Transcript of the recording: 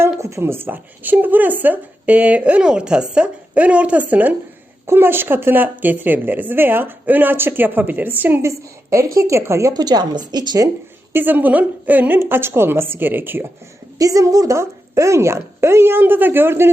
Kupumuz var. Şimdi burası ön ortası. Ön ortasının kumaş katına getirebiliriz veya önü açık yapabiliriz. Şimdi biz erkek yaka yapacağımız için bizim bunun önünün açık olması gerekiyor. Bizim burada ön yan. Ön yanda da gördüğünüz